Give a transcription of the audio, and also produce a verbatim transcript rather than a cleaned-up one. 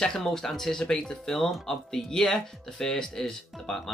Second most anticipated film of the year. The first is The Batman.